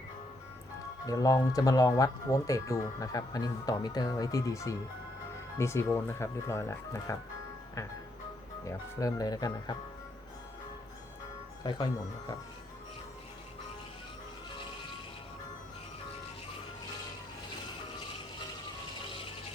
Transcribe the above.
เดี๋ยวลองจะมาลองวัด voltage ดูนะครับ อันนี้ผมต่อมิเตอร์ไว้ที่ DC DC โวลต์นะครับ เรียบร้อยแล้วนะครับ เดี๋ยวเริ่มเลยแล้วกันนะครับ ค่อยๆหมุนนะครับ